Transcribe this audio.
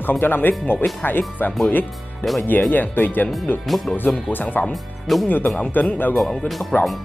0.5x, 1x, 2x và 10x để mà dễ dàng tùy chỉnh được mức độ zoom của sản phẩm đúng như từng ống kính, bao gồm ống kính góc rộng.